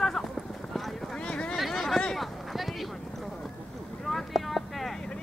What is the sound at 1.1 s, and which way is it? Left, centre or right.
Speech, centre.